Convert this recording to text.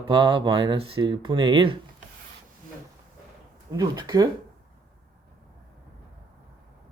바 마이너스 1분의 1. 이제 어떻게?